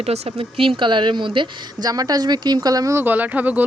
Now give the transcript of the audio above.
এটা হচ্ছে আপনার ক্রিম কালারের মধ্যে, জামাটা আসবে ক্রিম কালারের মধ্যে, গলাটা হবে গোল।